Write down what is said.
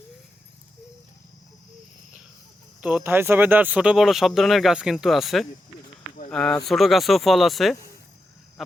তো থাই সবেদার ছোট বড় সব ধরনের গাছ কিন্তু আছে, ছোট গাছেও ফল আছে।